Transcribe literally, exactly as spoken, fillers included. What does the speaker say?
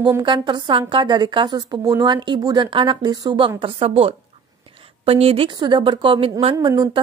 Mengumumkan tersangka dari kasus pembunuhan ibu dan anak di Subang tersebut. Penyidik sudah berkomitmen menuntaskan.